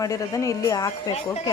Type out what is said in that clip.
ಮಾಡಿರೋದನ್ನು ಇಲ್ಲಿ ಹಾಕಬೇಕು.